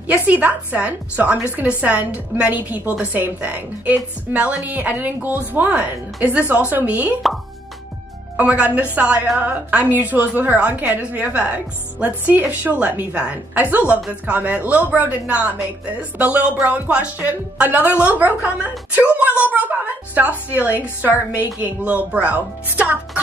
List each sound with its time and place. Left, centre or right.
0.0 s a woman's voice: right
8.4 s a woman's voice: right